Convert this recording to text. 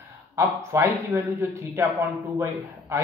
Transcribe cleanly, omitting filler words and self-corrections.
अब फाई की वैल्यू जो theta upon 2 by I।